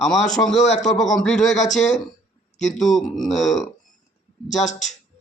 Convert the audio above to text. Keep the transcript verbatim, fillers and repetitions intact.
আমার সঙ্গেও একতরফা কমপ্লিট হয়ে গেছে, কিন্তু জাস্ট।